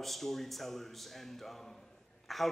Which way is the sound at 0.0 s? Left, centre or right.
Centre.